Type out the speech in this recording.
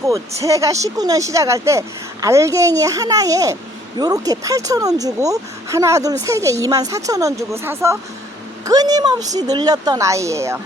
제가 19년 시작할 때 알갱이 하나에 요렇게 8,000원 주고 하나 둘 세 개 24,000원 주고 사서 끊임없이 늘렸던 아이예요.